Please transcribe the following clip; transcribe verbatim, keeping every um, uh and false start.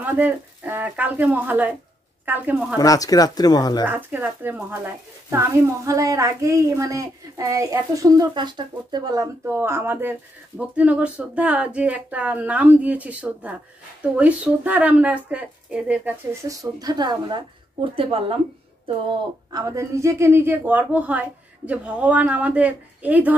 আমাদের কালকে মহালয়, কালকে মহালয়, মানে আজকে রাত্রে মহালয়া, আজকে রাত্রে মহালয়। তো আমি মহালয়ের আগেই মানে এত সুন্দর কাজটা করতে পারলাম। তো আমাদের ভক্তিনগর শ্রদ্ধা যে একটা নাম দিয়েছি শ্রদ্ধা, তো ওই শ্রদ্ধার আমরা আজকে এদের কাছে এসে শ্রদ্ধাটা আমরা করতে পারলাম। তো আমাদের নিজেকে নিজে গর্ব হয় যে ভগবান আমাদের এই ধরনের।